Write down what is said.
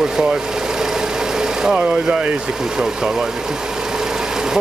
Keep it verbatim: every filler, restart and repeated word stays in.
Five. Oh, that is the control side, right? The